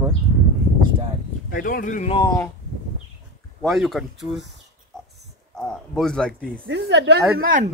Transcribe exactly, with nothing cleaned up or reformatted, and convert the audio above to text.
Mstari. I don't really know why you can choose uh, boys like this. This is a Dwanzi man.